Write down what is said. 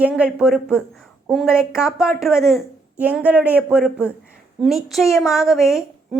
எங்கள் பொறுப்பு. உங்களை காப்பாற்றுவது எங்களுடைய பொறுப்பு. நிச்சயமாகவே.